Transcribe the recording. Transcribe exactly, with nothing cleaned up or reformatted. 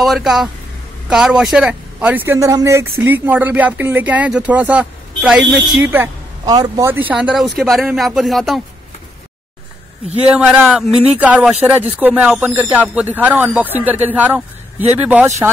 का car washer है और इसके अंदर हमने एक स्लीक मॉडल भी आपके लिए लेके आए हैं जो थोड़ा सा प्राइस में चीप है और बहुत ही शानदार है। उसके बारे में मैं आपको दिखाता हूँ। ये हमारा mini car washer है जिसको मैं ओपन करके आपको दिखा रहा हूँ, अनबॉक्सिंग करके दिखा रहा हूँ। ये भी बहुत शानदार।